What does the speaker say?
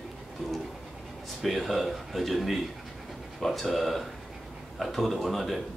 To spay her urgently, but I told the owner that.